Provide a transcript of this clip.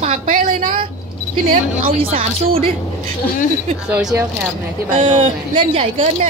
ปากเป๊ะเลยนะ พี่เนทเอาอีสานสู้ดิ Socialcam ไงที่ใบ เออ ลงไง เล่นใหญ่เกินแม่